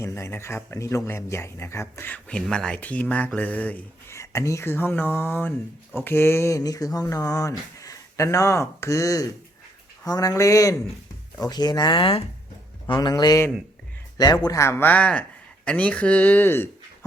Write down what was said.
เห็นหน่อยนะครับ อันนี้โรงแรมใหญ่นะครับ เห็นมาหลายที่มากเลย อันนี้คือห้องนอน โอเค นี่คือห้องนอน ด้านนอกคือ ห้องนั่งเล่น โอเคนะ ห้องนั่งเล่น แล้วกูถามว่า อันนี้คือ